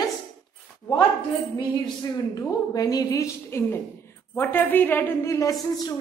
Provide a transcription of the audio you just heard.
What did Mihirsen do when he reached England? What have we read in the lesson, students?